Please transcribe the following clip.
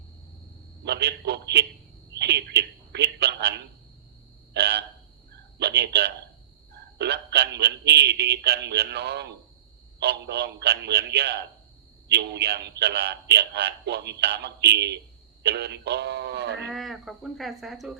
เมล็ดความคิดที่ผิด ผิดประหันนะ บัดนี้ก็ รักกันเหมือนพี่ ดีกันเหมือนน้อง ปรองดองกันเหมือนญาติ อยู่อย่างฉลาด อย่าขาดความสามัคคี เจริญพร ค่ะ ขอบคุณค่ะ สาธุ